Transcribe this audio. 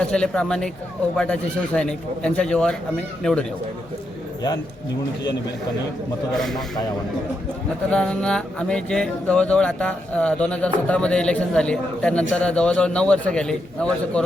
असलेले प्रामाणिक उबाठाचे शिवसैनिक यांच्या जीवावर आम्ही निवडून येऊ. या निवडणुकीच्या निमित्ताने मतदारांना काय आवाहन कराल? मतदारांना आम्ही जे जवळजवळ आता 2017मध्ये इलेक्शन झाली, त्यानंतर जवळजवळ 9 वर्ष गेली, 9 वर्ष.